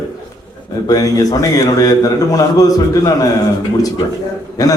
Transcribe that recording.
இப்போ நீங்கள் சொன்னீங்க, என்னுடைய இந்த 2-3 அனுபவம் சொல்லிட்டு நான் முடிச்சுக்குவேன். ஏன்னா